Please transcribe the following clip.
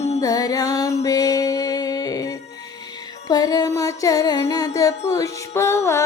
ಸುಂದರಾಂಬೆ ಪರಮಚರಣದ ಪುಷ್ಪವ.